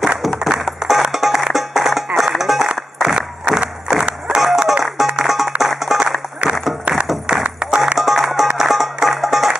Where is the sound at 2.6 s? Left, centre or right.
Centre.